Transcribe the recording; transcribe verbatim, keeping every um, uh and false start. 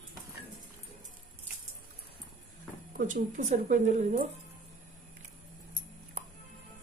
కొంచెం ఉప్పు సరిపోయిందో లేదో.